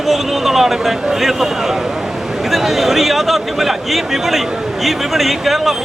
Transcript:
പോകുന്നു എന്നുള്ളതാണ് ഇവിടെ വിലയിരുത്തപ്പെടുന്നത്. ഇതിന് ഒരു യാഥാർത്ഥ്യമല്ല. ഈ വിപണി കേരള.